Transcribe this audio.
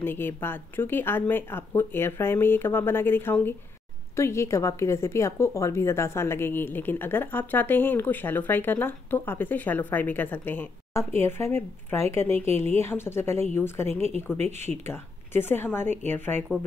के बाद चूँकि आज मैं आपको एयर फ्राई में ये कबाब बना के दिखाऊंगी तो ये कबाब की रेसिपी आपको और भी ज़्यादा आसान लगेगी। लेकिन अगर आप चाहते हैं इनको शैलो फ्राई करना तो आप इसे शैलो फ्राई भी कर सकते हैं। अब एयर फ्राई में फ्राई करने के लिए हम सबसे पहले यूज़ करेंगे इकोबेक शीट का, जिससे हमारे एयर फ्राई को।